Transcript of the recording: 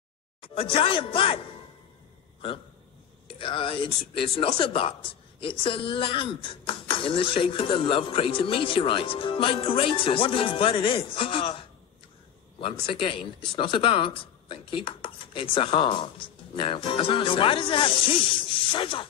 A giant butt! Huh? It's not a butt. It's a lamp in the shape of the Love Crater meteorite. My greatest... I wonder whose butt it is. Once again, it's not a butt. Thank you. It's a heart. Now, as I was saying... Why does it have cheeks?